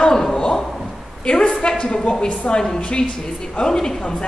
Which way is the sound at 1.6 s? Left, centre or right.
Left.